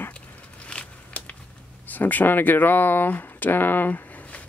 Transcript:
So I'm trying to get it all down.